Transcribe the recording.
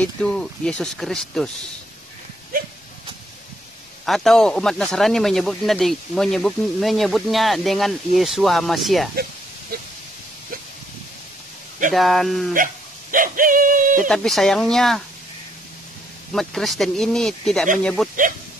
Itu Yesus Kristus. Atau umat Nasrani menyebutnya dengan Yeshua HaMashiach. Dan tetapi sayangnya umat Kristen ini tidak menyebut.